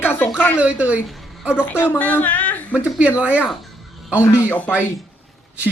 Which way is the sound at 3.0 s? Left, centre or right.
Right.